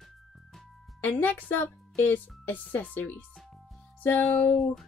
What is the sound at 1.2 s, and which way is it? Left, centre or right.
Speech, left.